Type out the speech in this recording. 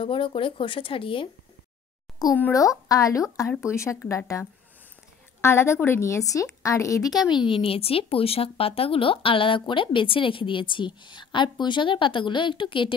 বড় করে খোসা ছাড়িয়ে কুমড়ো, আলু আর পুঁইশাক ডাঁটা আলাদা করে নিয়েছি। আর এদিকে আমি নিয়ে নিয়েছি পুঁইশাক পাতাগুলো আলাদা করে বেছে রেখে দিয়েছি। আর পুঁইশাকের পাতাগুলো একটু কেটে।